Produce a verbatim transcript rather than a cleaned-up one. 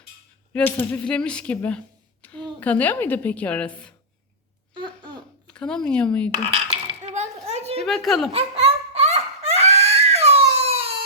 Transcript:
Biraz hafiflemiş gibi. Kanıyor muydu peki orası? Kanamıyor muydu? Bak. Bir bakalım.